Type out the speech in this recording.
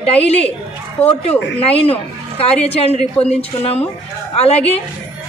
Daily 4 to 9 కార్యాచరణ రూపొందించుకున్నాము. అలాగే.